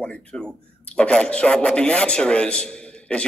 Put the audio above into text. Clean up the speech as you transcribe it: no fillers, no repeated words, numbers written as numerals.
22. Okay, so what the answer is, is.